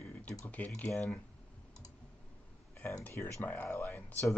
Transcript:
Duplicate again, and here's my eyeline. So